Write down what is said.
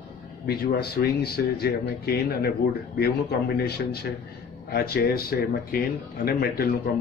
બીજું આ સ્વિંગ છે, જે અમે કેન અને વુડ બેઉનું કોમ્બિનેશન છે. આ ચેર્સ છે, એમાં કેન અને મેટલનું.